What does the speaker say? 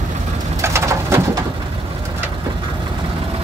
(no speech)